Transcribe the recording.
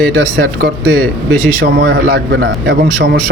এটা সেট করতে বেশি সময় লাগবে না এবং সমস্যা।